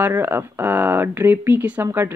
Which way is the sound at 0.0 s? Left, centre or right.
Right.